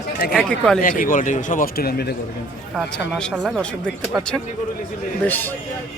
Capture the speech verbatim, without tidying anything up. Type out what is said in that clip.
একই কোয়ালিটি। একই কোয়ালিটি, সব অস্ট্রেলিয়ান ব্রিডের গরু কিন্তু। আচ্ছা, মাশাআল্লাহ, দর্শক দেখতে পাচ্ছেন বেশ।